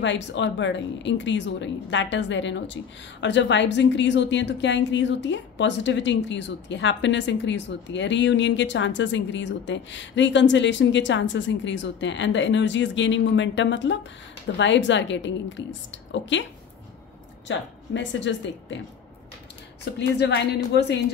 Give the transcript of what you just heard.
Vibes और बढ़ रही हैं, इंक्रीज हो रही हैं, that is their energy. और जब वाइब्स इंक्रीज होती हैं तो क्या इंक्रीज होती है? पॉजिटिविटी इंक्रीज होती है, हैप्पीनेस इंक्रीज होती है, रीयूनियन के चांसेस इंक्रीज होते हैं, रिकन्सिलेशन के चांसेस इंक्रीज होते हैं, and the energy is gaining momentum, मतलब the vibes are getting increased. Okay, चलो मैसेजेस देखते हैं। So please divine universe, angel.